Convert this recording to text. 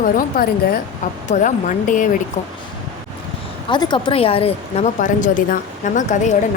வரும் பாருங்க, அப்போதான் மண்டையே வெடிக்கும். அதுக்கப்புறம் யார்? நம்ம பரஞ்சோதி தான். நம்ம கதையோட.